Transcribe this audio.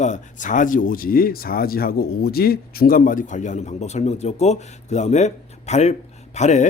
4지, 5지, 4지하고 5지 중간마디 관리하는 방법 설명드렸고, 그 다음에 발에